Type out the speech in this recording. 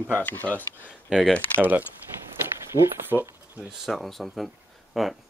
Comparison first. There we go, have a look. Whoop, foot. I just sat on something. Alright.